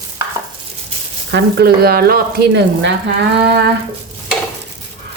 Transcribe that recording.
คั้นเกลือรอบที่หนึ่งนะคะ